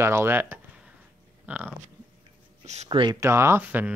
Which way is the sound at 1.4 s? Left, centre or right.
Right.